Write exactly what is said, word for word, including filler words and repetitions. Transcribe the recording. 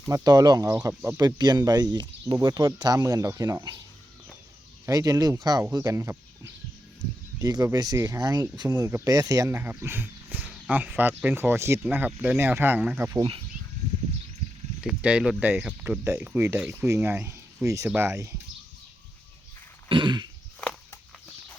มาต่อรองเอาครับ เอาไปเปลี่ยนใบอีกบ่เบิดพอสามหมื่นดอกพี่น้อง ใช้จนลืมข้าวคือกันครับ ดีก็ไปซื้อหางสมือกับแป๊ะเสียนนะครับ เอาฝากเป็นขอคิดนะครับและแนวทางนะครับผม ถึกใจรถใดครับรถใดคุยใดคุยง่าย คุยสบาย